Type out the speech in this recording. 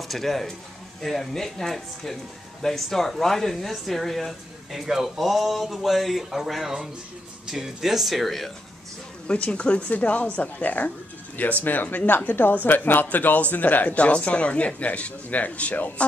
Today. And Niknaks can, they start right in this area and go all the way around to this area. Which includes the dolls up there. Yes, ma'am. But not the dolls up front. But not the dolls in the back, just on our knick-knack shelves.